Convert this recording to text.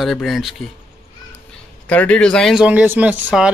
सारे ब्रांड्स की 30 डिज़ाइंस होंगे इसमें, सारे।